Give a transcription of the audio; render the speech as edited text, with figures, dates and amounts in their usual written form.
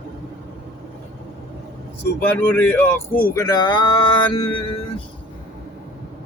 สุพรรณบุรีออกคู่ขนาน